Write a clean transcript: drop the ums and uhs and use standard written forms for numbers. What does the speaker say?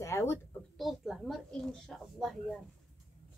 تعاود بطولة العمر ان شاء الله يا رب.